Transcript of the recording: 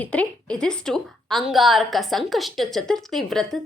ಇದಿಷ್ಟು ಅಂಗಾರಕ ಸಂಕಷ್ಟ ಚತುರ್ಥಿ ವ್ರತದ.